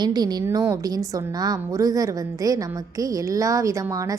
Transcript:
வேண்டி நின்னோம் அப்படின்னு சொன்னால் முருகர் வந்து நமக்கு எல்லா விதமான.